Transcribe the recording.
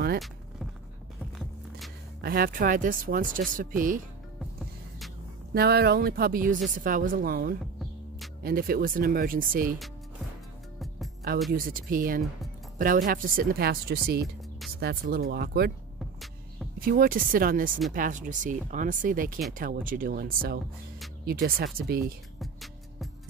On it. I have tried this once just for pee. Now I'd only probably use this if I was alone, and if it was an emergency, I would use it to pee in, but I would have to sit in the passenger seat, so that's a little awkward. If you were to sit on this in the passenger seat, honestly, they can't tell what you're doing, so you just have to be